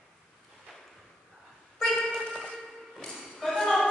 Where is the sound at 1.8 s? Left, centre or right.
Centre.